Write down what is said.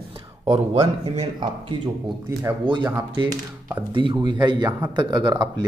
और 1 ml आपकी जो होती है वो यहाँ पे दी हुई है। यहाँ तक अगर आप ले।